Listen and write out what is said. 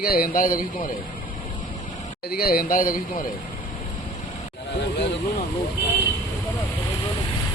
এদিকে দাঁড়িয়ে দেখেছি তোমারে, এদিকে দাঁড়িয়ে দেখেছি তোমারে।